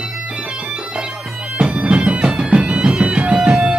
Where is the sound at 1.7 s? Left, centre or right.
Right.